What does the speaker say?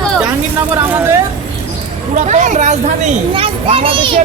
জাহাঙ্গীরনগর আমাদের পুরাতন রাজধানী, বাংলাদেশের।